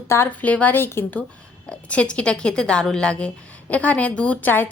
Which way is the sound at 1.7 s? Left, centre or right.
Centre.